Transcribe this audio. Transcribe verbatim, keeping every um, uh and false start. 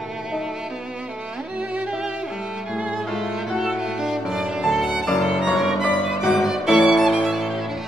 (no speech)